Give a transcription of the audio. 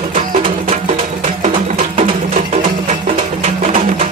(no speech)